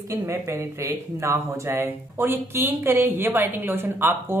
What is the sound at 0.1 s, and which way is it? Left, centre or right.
Speech, right.